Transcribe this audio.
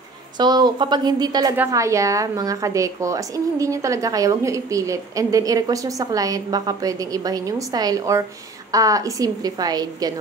So, kapag hindi talaga kaya, mga kadeko, as in hindi nyo talaga kaya, wag nyo ipilit. And then, i-request nyo sa client, baka pwedeng ibahin yung style or i-simplified, gano'n.